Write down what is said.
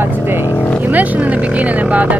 Today. You mentioned in the beginning about that.